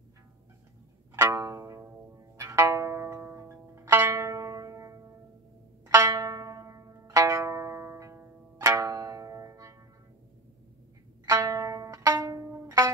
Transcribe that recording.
(no speech)